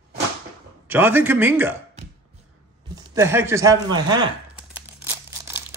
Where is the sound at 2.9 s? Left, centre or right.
Centre.